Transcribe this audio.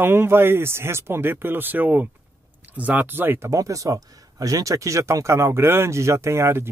Um vai responder pelos seus atos aí, tá bom, pessoal? A gente aqui já tá um canal grande, já tem área de